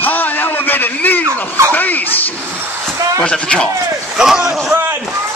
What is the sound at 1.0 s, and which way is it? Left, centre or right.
Speech, left.